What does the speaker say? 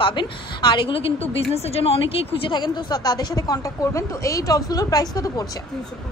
পাবেন। আর এগুলো কিন্তু বিজনেসের জন্য অনেকেই খুঁজে থাকেন, তো তাদের সাথে কন্ট্যাক্ট করবেন। তো এই টপসগুলোর প্রাইস কত পড়ছে?